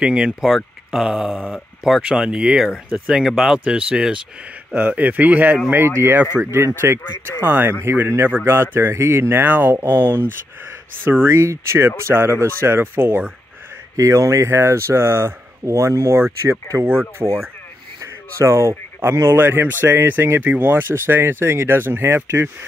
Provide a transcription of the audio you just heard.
In Parks on the Air. The thing about this is, if he hadn't made the effort, didn't take the time, he would have never got there. He now owns 3 chips out of a set of 4. He only has one more chip to work for. So I'm going to let him say anything if he wants to say anything. He doesn't have to.